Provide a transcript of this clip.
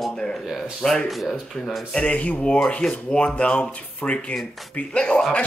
On there. Yes. Right? Yeah, it's pretty nice. And then he has worn them to freaking be like. Oh,